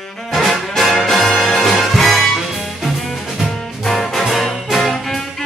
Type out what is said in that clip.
(no speech)